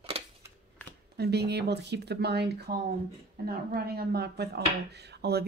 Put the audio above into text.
And being able to keep the mind calm and not running amok with all of